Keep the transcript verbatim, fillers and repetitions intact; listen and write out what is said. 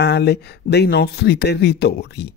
Dei nostri territori.